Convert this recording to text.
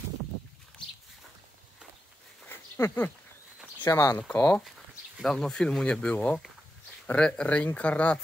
Siemanko. Dawno filmu nie było. Reinkarnacja.